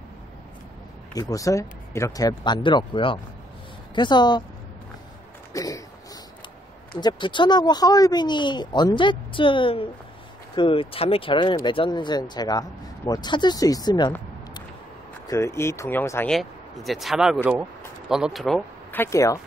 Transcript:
이곳을 이렇게 만들었고요. 그래서 이제 부천하고 하얼빈이 언제쯤 그 자매 결연을 맺었는지는 제가 뭐 찾을 수 있으면 그 이 동영상에 이제 자막으로 넣어놓도록 할게요.